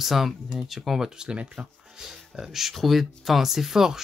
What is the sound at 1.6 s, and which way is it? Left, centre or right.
Speech, centre.